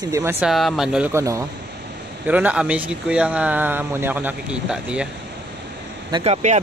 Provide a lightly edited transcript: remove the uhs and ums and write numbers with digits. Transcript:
Hindi man sa manol ko, no. Pero na-amaze gid ko yang muna ako nakikita diya. Nagkape.